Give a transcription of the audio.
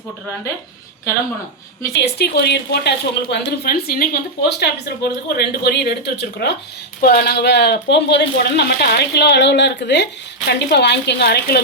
போட்டுடலான்ட்டு கிளம்பணும். மிச்சம் ST courier போட்டாச்சு, உங்களுக்கு வந்துடும் ஃப்ரெண்ட்ஸ். இன்றைக்கி வந்து போஸ்ட் ஆஃபீஸில் போகிறதுக்கு ஒரு 2 கொரியர் எடுத்து வச்சுருக்குறோம். இப்போ நாங்கள் போகும்போதே போடணும். நம்மகிட்ட அரை கிலோ அளவில் இருக்குது, கண்டிப்பாக வாங்கிக்கோங்க. அரை கிலோ.